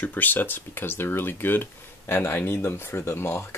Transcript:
Trooper sets because they're really good, and I need them for the MOC.